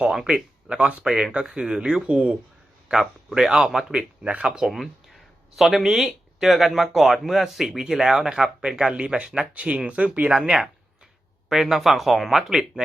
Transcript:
ของอังกฤษแล้วก็สเปนก็คือลิเวอร์พูลกับเรอัลมาดริดนะครับผม สองทีมนี้เจอกันมาก่อนเมื่อ 4 ปีที่แล้วนะครับ เป็นการรีแมตช์นัดชิง ซึ่งปีนั้นเนี่ย เป็นทางฝั่งของมาดริด